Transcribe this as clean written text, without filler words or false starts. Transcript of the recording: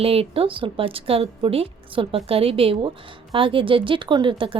ಹಿಟ್ಟು, ಸ್ವಲ್ಪ ಅಚ್ಕಾರದ ಪುಡಿ, ಸ್ವಲ್ಪ ಕರಿಬೇವು, ಹಾಗೆ ಜಜ್ಜಿಟ್ಕೊಂಡಿರ್ತಕ್ಕಂಥ.